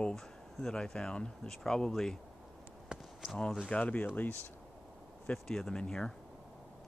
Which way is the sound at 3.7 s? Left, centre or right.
Left.